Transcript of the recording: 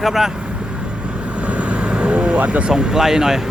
ครับนะ โอ้อาจจะส่องไกลหน่อย